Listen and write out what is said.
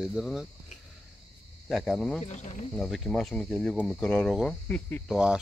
Ίντερνετ. Τι να κάνουμε, να δοκιμάσουμε και λίγο μικρόρογο, το.